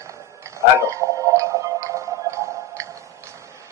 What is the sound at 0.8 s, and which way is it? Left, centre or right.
Music, right.